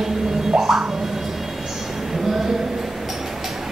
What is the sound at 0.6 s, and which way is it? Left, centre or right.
Music, centre.